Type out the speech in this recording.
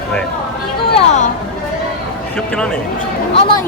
왜? 이거야. 귀엽긴 하네. 아, 난.